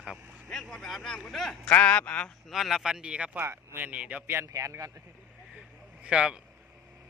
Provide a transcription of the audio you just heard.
ครับ แม่นพ่อไปอาบน้ำก่อนเด้อ ครับเอานอนหลับฝันดีครับพ่อเมื่อนี้เดี๋ยวเปลี่ยนแผนก่อน ครับ